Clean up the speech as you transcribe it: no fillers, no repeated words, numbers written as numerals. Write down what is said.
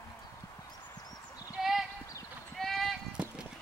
Bougez, bougez.